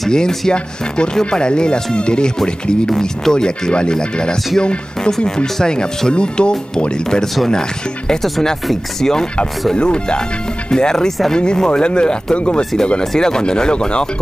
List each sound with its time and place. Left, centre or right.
0.1 s speech: centre
8.2 s speech: centre; by 12.6 s left
13.0 s speech: centre